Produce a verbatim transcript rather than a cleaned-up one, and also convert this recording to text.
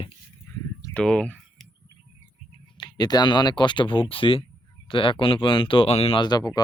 তো এতে আমি অনেক কষ্ট ভুগছি। তো এখনও পর্যন্ত আমি মাজরা পোকা।